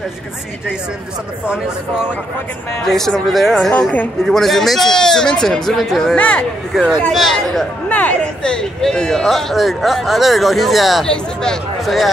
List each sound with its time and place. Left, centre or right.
1.5 s speech: centre
2.8 s speech: centre
6.1 s speech: centre
7.1 s speech: centre
7.9 s speech: centre